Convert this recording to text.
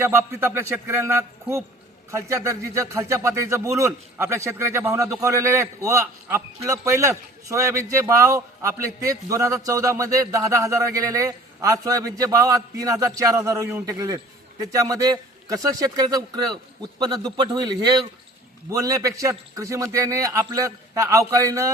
बाबतीत आपल्या शेतकऱ्यांना खूप खालच्या दर्जीचं, खालच्या पातळीचं बोलून आपल्या शेतकऱ्याच्या भावना दुखावलेल्या आहेत. व आपलं पहिलंच सोयाबीनचे भाव आपले तेच 2014मध्ये 10-10 हजार गेलेले, आज सोयाबीनचे भाव आज 3000 4000 येऊन टेकलेले आहेत. त्याच्यामध्ये कसं शेतकऱ्याचं उत्पन्न दुप्पट होईल हे बोलण्यापेक्षा कृषी मंत्र्यांनी आपल्या त्या अवकाळीनं.